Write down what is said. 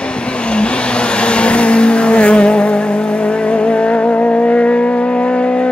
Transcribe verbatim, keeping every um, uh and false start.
(no speech)